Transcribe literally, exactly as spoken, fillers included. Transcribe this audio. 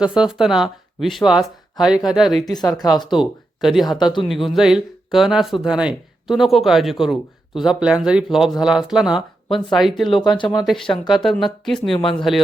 कसं असतं ना, विश्वास हा एखाद्या रेतीसारखा असतो, कधी हातातून निघून जाईल कळणार सुद्धा नाही. तू नको काळजी करू. तुझा प्लॅन जरी फ्लॉप झाला असला ना, पण चाळीतील लोकांच्या मनात एक शंका तर नक्कीच निर्माण झाली.